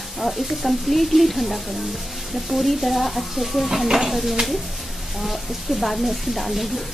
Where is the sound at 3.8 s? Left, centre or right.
Centre.